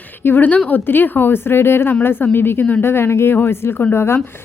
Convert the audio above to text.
ഇവിടുന്നും ഒത്തിരി ഹോഴ്സ് റൈഡുകാർ നമ്മളെ സമീപിക്കുന്നുണ്ട്. വേണമെങ്കിൽ ഹോഴ്സിൽ കൊണ്ടുപോകാം.